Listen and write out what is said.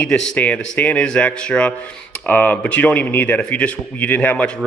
This stand. The stand is extra, but you don't even need that. If you didn't have much room.